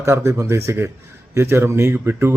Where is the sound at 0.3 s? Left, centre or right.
Right.